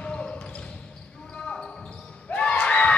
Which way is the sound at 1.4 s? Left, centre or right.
Centre.